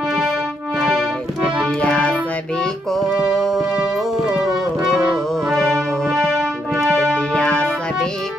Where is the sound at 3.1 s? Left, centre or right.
Centre.